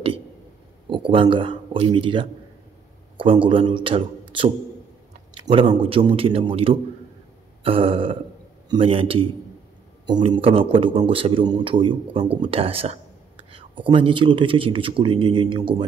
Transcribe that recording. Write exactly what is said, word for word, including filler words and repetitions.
Okubanga oyimirira, kubanga olwana olutalo. So olaba ng'ojja omuntu yenna mu muliro, uh, manya nti omulimu Mukama akuwadde okubanga osabira omuntu oyo, kubanga omutaasa. Okumanya ekirooto kyo kintu kikulu nnyo nnyo nnyo. Ng'omala.